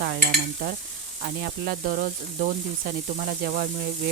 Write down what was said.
चाळल्यानंतर. आणि आपल्याला दररोज 2 दिवसांनी तुम्हाला जेव्हा वेळ.